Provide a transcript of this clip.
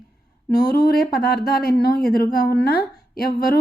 నోరూరే పదార్థాలెన్నో ఎదురుగా ఉన్నా ఎవ్వరూ.